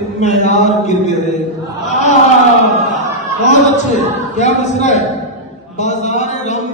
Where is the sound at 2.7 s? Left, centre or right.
Right.